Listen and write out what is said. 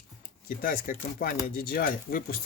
Китайська компанія DJI випустила.